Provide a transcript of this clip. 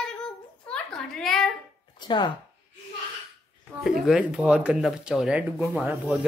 Phone काट रहे हैं। अच्छा गाइस बहुत गंदा बच्चा हो रहा है डुग्गू हमारा, बहुत।